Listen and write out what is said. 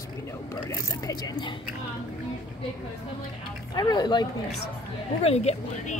We know Bert has a pigeon. I really like these. We're going to get one of these.